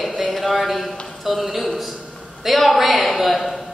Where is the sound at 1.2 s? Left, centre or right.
Centre.